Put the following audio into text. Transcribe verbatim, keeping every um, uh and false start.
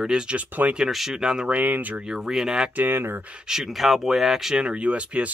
It is just plinking or shooting on the range, or you're reenacting or shooting cowboy action or U S P S.